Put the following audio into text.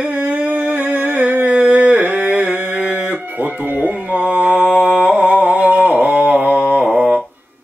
ことが。